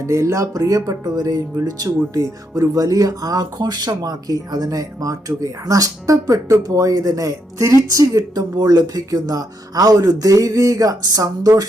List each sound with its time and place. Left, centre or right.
0.0 s speech: right